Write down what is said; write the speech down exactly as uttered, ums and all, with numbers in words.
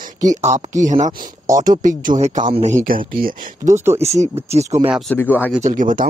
कि आपकी है ना ऑटो पिक जो है काम नहीं करती है। तो दोस्तों इसी चीज़ को मैं आप सभी को आगे चल के बताऊँ।